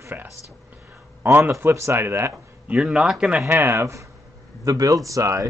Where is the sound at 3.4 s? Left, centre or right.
Right.